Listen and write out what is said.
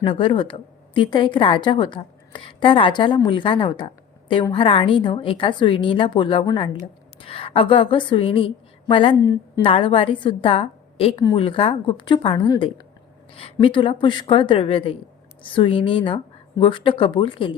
नगर होतं. तिथं एक राजा होता. त्या राजाला मुलगा नव्हता. तेव्हा राणीनं एका सुईणीला बोलावून आणलं. अगं अगं सुईणी, मला नाळवारीसुद्धा एक मुलगा गुपचूप आणून दे, मी तुला पुष्कळ द्रव्य देईन. सुईणीनं गोष्ट कबूल केली.